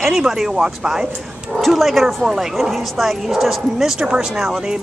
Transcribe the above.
Anybody who walks by, two-legged or four-legged. He's just Mr. Personality.